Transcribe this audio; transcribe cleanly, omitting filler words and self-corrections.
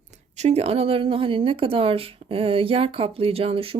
Çünkü aralarında hani ne kadar yer kaplayacağını şu